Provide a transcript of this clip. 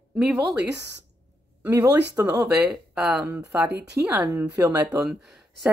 Mi volis denove fari tian filmeton, sed